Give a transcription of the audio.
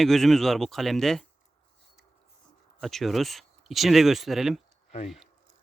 Gözümüz var bu kalemde. Açıyoruz. İçini de gösterelim. Aynen.